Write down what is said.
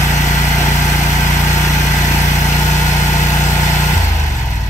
(no speech)